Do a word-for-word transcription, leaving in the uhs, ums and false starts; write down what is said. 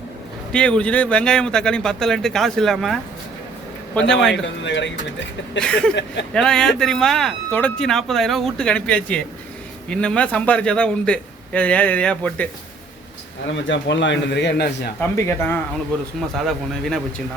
டீயை குடிச்சிட்டு வெங்காயமும் தக்காளியும் பத்தலைன்ட்டு காசு இல்லாமல் கொஞ்சம் வாங்கிட்டு வந்து இந்த கடைக்கு போயிட்டு. ஏன்னா ஏன் தெரியுமா, தொடச்சி நாற்பதாயிரம் ரூபா வீட்டுக்கு அனுப்பியாச்சு. இன்னுமே சம்பாரிச்சாதான் உண்டு. எதையா எதையா போட்டு. அரை மச்சான் ஃபோன்லாம் வாங்கிட்டு வந்திருக்கேன், என்ன விஷயம்? தம்பி கேட்டான், அவனுக்கு ஒரு சும்மா சாதா ஃபோனு வீணா போச்சுன்னா.